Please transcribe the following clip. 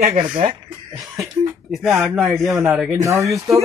क्या करता है, इसने 8-9 आइडिया बना रखे, 9 व्यूज तो।